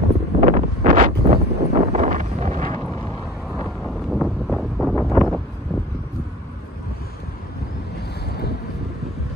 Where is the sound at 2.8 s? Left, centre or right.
Centre.